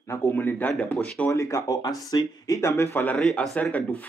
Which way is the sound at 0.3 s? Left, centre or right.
Left.